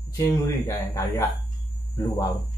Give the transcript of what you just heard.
ချင်းမျိုးတွေကြရင်ဒါတွေကမလိုပါဘူး။